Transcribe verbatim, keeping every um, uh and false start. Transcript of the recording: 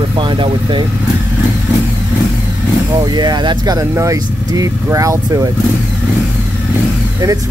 Refined, I would think. Oh yeah, that's got a nice deep growl to it. And it's